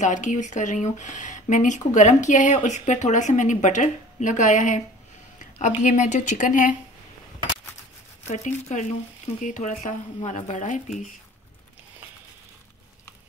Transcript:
की यूज़ कर रही हूँ। मैंने इसको गर्म किया है और इस पर थोड़ा सा मैंने बटर लगाया है। अब ये मैं जो चिकन है कटिंग कर लूँ क्योंकि थोड़ा सा हमारा बड़ा है पीस।